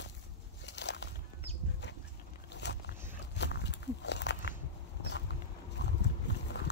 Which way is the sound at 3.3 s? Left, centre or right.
Left.